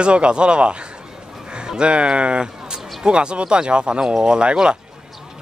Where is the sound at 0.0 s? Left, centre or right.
Right.